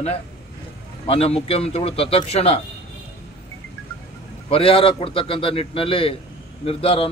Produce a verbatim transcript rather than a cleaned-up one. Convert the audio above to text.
ಮಾನ್ಯ ಮುಖ್ಯಮಂತ್ರಿಗಳು ತತ್ಕ್ಷಣ ಪರಿಹಾರ ಕೊಡ್ತಕ್ಕಂಥ ನಿಟ್ಟಿನಲ್ಲಿ ನಿರ್ಧಾರವನ್ನು.